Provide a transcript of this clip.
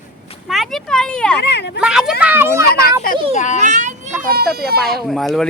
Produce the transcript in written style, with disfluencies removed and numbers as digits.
माझी पाळी आहे. माझी पाळी. लागता तुका पडतं तुझ्या पायावर. मालवणी.